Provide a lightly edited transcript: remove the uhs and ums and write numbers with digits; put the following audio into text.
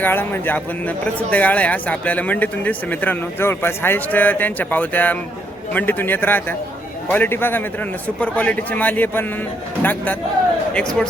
गाळा म्हणजे आपण प्रसिद्ध गाळा आहे असं आपल्याला मंडीतून दिसतं मित्रांनो. जवळपास हायेस्ट त्यांच्या पावत्या मंडीतून येत राहत्या. क्वालिटी बघा मित्रांनो, सुपर क्वालिटीचे माल हे पण टाकतात एक्सपोर्ट.